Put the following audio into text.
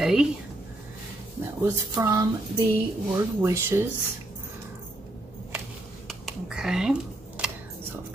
That was from the word wishes. Okay, so I've